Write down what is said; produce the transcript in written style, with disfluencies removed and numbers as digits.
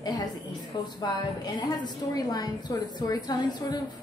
It has an East Coast vibe, and it has a storyline, sort of storytelling sort of.